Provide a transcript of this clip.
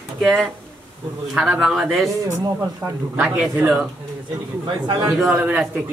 সারা বাংলাদেশ তাকিয়েছিল হিরো আলমের আজকে।